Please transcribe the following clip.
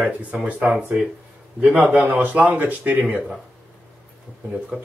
И самой станции. Длина данного шланга 4 метра. Вот идет.